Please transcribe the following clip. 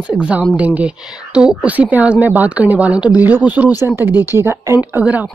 Exam देंगे, तो उसी पे आज मैं बात करने वाला हूँ। तो वीडियो को शुरू से अंत तक देखिएगा। एंड अगर आप